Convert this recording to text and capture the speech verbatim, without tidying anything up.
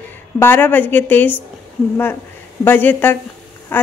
बारह बज के तेईस बजे तक।